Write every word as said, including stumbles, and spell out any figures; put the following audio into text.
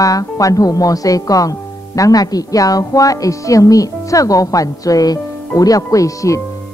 吩咐摩西讲：人若伫耶和华的圣物错误犯罪，有了过失。